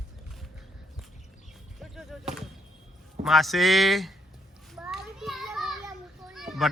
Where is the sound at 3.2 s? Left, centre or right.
Centre.